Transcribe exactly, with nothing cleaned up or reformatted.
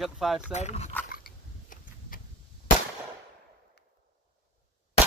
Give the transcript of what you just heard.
Got the five seven.